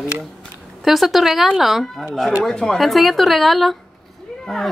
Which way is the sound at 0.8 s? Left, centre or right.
Centre.